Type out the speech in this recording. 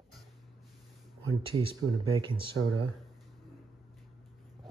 1 teaspoon of baking soda.